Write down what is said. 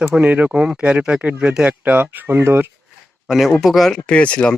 তখন এরকম carry packet বেঁধে একটা সুন্দর মানে উপকার পেয়েছিলাম।